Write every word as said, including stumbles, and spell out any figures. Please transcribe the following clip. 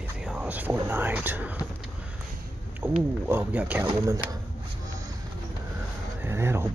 Anything else? Fortnite. Oh, oh, we got Catwoman. Yeah, they had a whole